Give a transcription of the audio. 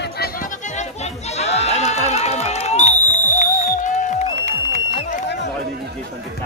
Tama, tama, tama. Ano kayo ni Jason?